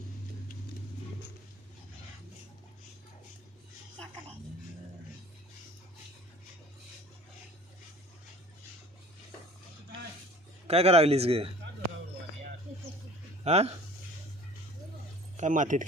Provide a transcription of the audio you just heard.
काय करायलीस गे? हा, काय मातीत?